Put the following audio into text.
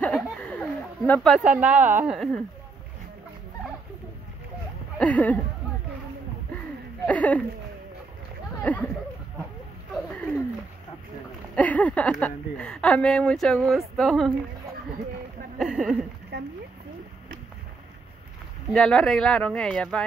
No pasa nada. Amén, mucho gusto. Ya lo arreglaron ellas, va.